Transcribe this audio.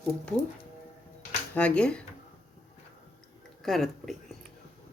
ಉಪ್ಪು ಹಾಗೆ ಖಾರದ ಪುಡಿ.